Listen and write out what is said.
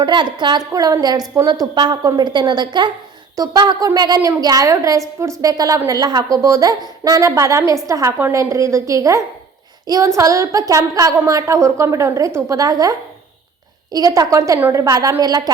ನೋಡ್ರಿ, ಅದಕ್ಕೆ ಕೂಡ 1-2 ಸ್ಪೂನು ತುಪ್ಪ ಹಾಕೊಂಡ್ಬಿಡ್ತೇನೆ. ಅದಕ್ಕೆ ತುಪ್ಪ ಹಾಕೊಂಡ್ಮ್ಯಾಗ ನಿಮ್ಗೆ ಯಾವ್ಯಾವ ಡ್ರೈ ಫ್ರೂಟ್ಸ್ ಬೇಕಲ್ಲ ಅವನ್ನೆಲ್ಲ ಹಾಕೋಬೋದು. ನಾನು ಬಾದಾಮಿ ಎಷ್ಟು ಹಾಕೊಂಡೇನ್ರಿ ಇದಕ್ಕೀಗ. ಈ ಒಂದು ಸ್ವಲ್ಪ ಕೆಂಪಗಾಗೋ ಮಾಟ ಹುರ್ಕೊಂಬಿಡೋಣ್ರಿ ತುಪ್ಪದಾಗ. ಈಗ ತಕೊಂತೇನೆ ನೋಡ್ರಿ ಬಾದಾಮಿ ಎಲ್ಲ.